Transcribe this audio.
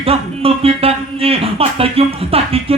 കിടന്നു പിടഞ്ഞ് മട്ടയും തട്ടിക്ക്.